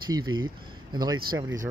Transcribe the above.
TV in the late 70s,